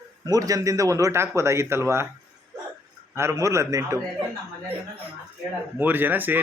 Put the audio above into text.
ಮೂರು ಜನದಿಂದ ಒಂದು ಓಟ್ ಹಾಕ್ಬೋದಾಗಿತ್ತಲ್ವಾ? 6 3 18. ಮೂರು ಜನ ಸೇರಿ.